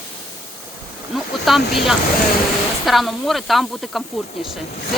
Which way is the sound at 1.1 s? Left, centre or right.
Centre.